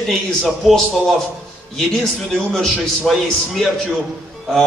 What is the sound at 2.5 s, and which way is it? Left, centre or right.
A man's voice, centre.